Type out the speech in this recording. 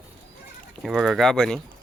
हे बघा, गाभण आहे.